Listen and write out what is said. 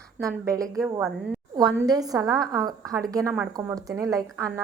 ನಾನು ಬೆಳಗ್ಗೆ ಒಂದೇ ಸಲ ಅಡುಗೆನ ಮಾಡ್ಕೊಂಬಿಡ್ತೀನಿ, ಲೈಕ್ ಅನ್ನ.